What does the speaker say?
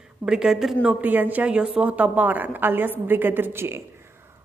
Brigadir Nofriansyah Yosua Hutabarat alias Brigadir J.